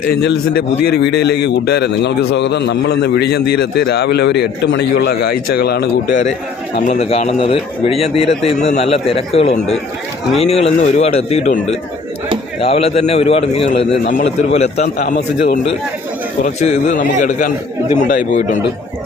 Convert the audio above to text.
ഏഞ്ചൽസിന്റെ പുതിയൊരു വീഡിയോയിലേക്ക് കൂട്ടുകാരെ നിങ്ങൾക്ക് സ്വാഗതം. നമ്മളിന്ന് വിഴിഞ്ഞം തീരത്ത് രാവിലെ ഒരു 8 മണിക്കുള്ള കാഴ്ചകളാണ് കൂട്ടുകാരെ നമ്മളിന്ന് കാണുന്നത്. വിഴിഞ്ഞം തീരത്ത് ഇന്ന് നല്ല തിരക്കുകളുണ്ട്. മീനുകൾ ഇന്ന് ഒരുപാട് എത്തിയിട്ടുണ്ട്. രാവിലെ തന്നെ ഒരുപാട് മീനുകൾ. നമ്മൾ ഇത്തിരി പോലെ എത്താൻ താമസിച്ചതുകൊണ്ട് കുറച്ച് ഇത് നമുക്ക് എടുക്കാൻ ബുദ്ധിമുട്ടായി പോയിട്ടുണ്ട്.